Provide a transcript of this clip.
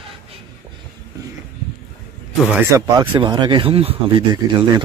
तो भाई साहब पार्क से बाहर आ गए हम, अभी देख चलते हैं।